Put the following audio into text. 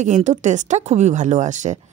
কিন্তু টেস্টটা খুবই ভালো আসে।